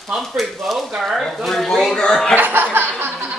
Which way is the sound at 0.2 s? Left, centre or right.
Centre.